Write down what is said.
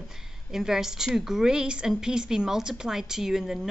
In verse 2, grace and peace be multiplied to you in the